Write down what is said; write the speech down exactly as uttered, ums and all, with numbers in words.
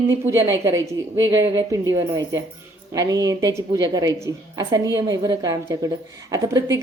पूजा नाही करायची, वेगळ्या वेगळ्या पिंडी बनवायच्या आणि त्याची पूजा करायची, असा नियम आहे बरं का आमच्याकडं. आता प्रत्येक.